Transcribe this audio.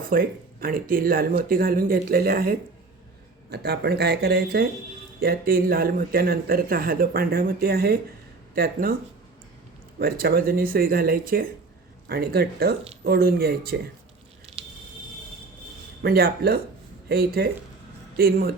White आणि 3 लाल मोती घालून घेतलेले आहेत. आता आपण काय करायचं आहे, या 3 लाल मोत्यानंतरचा हा जो पांढरा मोती आहे त्यातनं वरच्या बाजूने सुई घालायची आहे आणि घट्ट ओढून घ्यायचे. म्हणजे आपलं हे इथे 3 मोती.